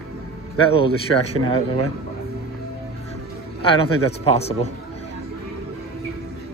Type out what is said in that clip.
That little distraction out of the way. I don't think that's possible.